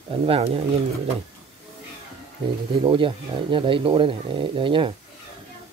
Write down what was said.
Ấn vào nhá anh em nhìn thấy đây. Thấy lỗ chưa? Đấy nhá, đấy lỗ đây này, đấy nhá.